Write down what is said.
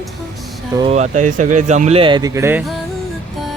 तो आता हे सगळे जमले आहे तिकडे.